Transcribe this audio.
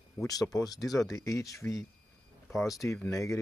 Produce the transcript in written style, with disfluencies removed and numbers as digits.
Which suppose these are the HV positive, negative.